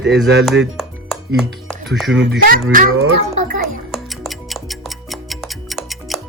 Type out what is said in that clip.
Ezel de ilk tuşunu düşürüyor. Bakayım.